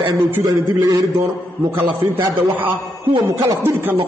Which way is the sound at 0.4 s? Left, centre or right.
Right.